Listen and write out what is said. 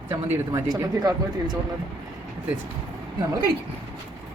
ചമ്മന്തി എടുത്ത് മാറ്റി വയ്ക്കുക. ചമ്മന്തി ആത്മഹത്യ ചെയ്തു ചോറിനകത്ത്. എടുത്ത് വെച്ച് നമ്മൾ കഴിക്കും.